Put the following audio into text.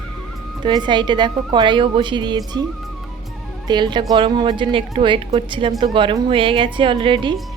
তো এই সাইডে দেখো কড়াইও বসিয়ে দিয়েছি, তেলটা গরম হওয়ার জন্য একটু ওয়েট করছিলাম, তো গরম হয়ে গেছে অলরেডি।